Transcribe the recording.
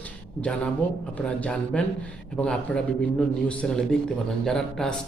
জানাবো, আপনারা জানবেন এবং আপনারা বিভিন্ন নিউজ চ্যানেলে দেখতে পারবেন। যারা ট্রাস্ট।